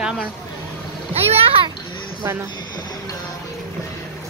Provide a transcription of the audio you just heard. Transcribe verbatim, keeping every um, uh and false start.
Amor. Ahí voy a bajar. Bueno.